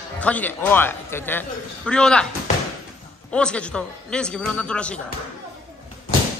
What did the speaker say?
鍵で、おいって言って、不良だ。大助ちょっと、蓮介不良になっとるらしいから。